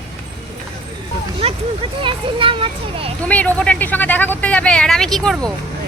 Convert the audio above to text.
মা, তুমি কোথায় যাচ্ছিলে আমার ছেড়ে? তুমি রোবট আন্টির সঙ্গে দেখা করতে যাবে, আর আমি কি করব?